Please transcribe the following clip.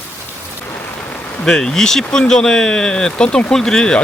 네, 20분 전에 떴던 콜들이.